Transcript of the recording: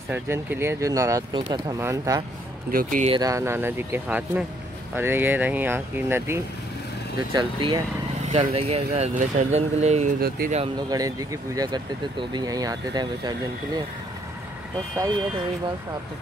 विसर्जन के लिए जो नवरात्रों का सामान था, जो कि ये रहा नाना जी के हाथ में, और ये रही यहाँ की नदी जो चलती है, चल रही है, विसर्जन के लिए यूज़ होती है। जब हम लोग गणेश जी की पूजा करते थे तो भी यहीं आते थे विसर्जन के लिए। तो सही है थोड़ी बहुत आपको।